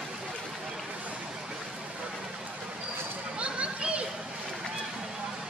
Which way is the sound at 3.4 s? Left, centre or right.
Right.